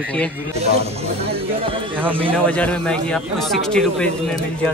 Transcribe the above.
देखिए यहाँ मीना बाजार में मैगी आपको 60 रुपीज़ में मिल जाती।